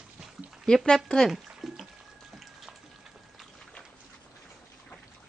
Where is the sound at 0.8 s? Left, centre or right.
Centre.